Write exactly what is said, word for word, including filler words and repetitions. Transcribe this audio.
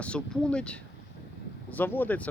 Супунить, заводиться.